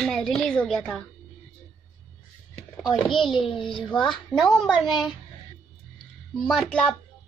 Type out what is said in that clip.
में रिलीज हो गया था और ये रिलीज हुआ नवंबर में, मतलब।